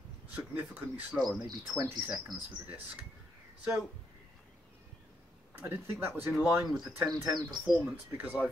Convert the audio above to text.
Significantly slower, maybe 20 seconds for the disc. So I didn't think that was in line with the 1010 performance because